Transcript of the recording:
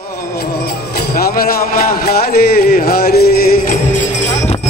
Rama Rama, Hare Hare.